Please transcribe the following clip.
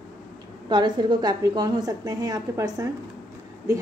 Taurus, Virgo, Capricorn हो सकते हैं आपके पर्सन।